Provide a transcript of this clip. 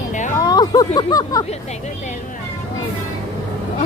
แล้ว อ๋อ เลือดแตกเลือดแตกเลย